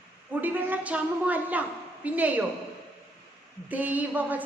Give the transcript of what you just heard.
കുടിവെള്ളക്ഷാമമോ അല്ല, പിന്നെയോ ദൈവവചന.